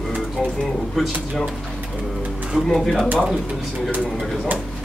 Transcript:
Tentons au quotidien d'augmenter la part de produits sénégalais dans nos magasins.